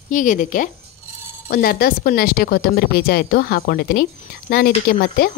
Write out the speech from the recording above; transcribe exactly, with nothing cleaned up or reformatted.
ಈಗ ಇದಕ್ಕೆ ಒಂದು ಅರ್ಧ ಸ್ಪೂನ್ನಷ್ಟೇ ಕೊತ್ತಂಬರಿ ಬೀಜ ಇತ್ತು ಹಾಕ್ಕೊಂಡಿದ್ದೀನಿ. ನಾನು ಇದಕ್ಕೆ ಮತ್ತೆ.